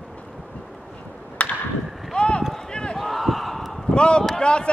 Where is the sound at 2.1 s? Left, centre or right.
Centre.